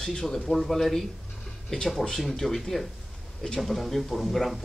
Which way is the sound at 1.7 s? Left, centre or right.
Centre.